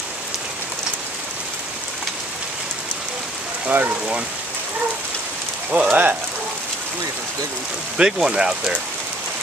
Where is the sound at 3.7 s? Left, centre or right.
Right.